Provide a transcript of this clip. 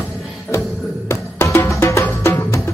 (no speech)